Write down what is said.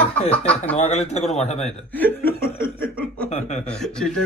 নোয়াখালীতে কোনো ভাষা নাই এটা। সেটাই।